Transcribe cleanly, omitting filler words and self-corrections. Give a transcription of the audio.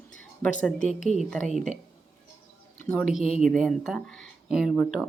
But ಸದ್ಯಕ್ಕೆ ಈ ಥರ ಇದೆ ನೋಡಿ ಹೇಗಿದೆ ಅಂತ ಹೇಳ್ಬಿಟ್ಟು.